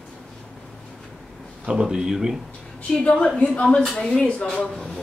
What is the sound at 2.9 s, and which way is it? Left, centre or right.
A woman's voice, centre.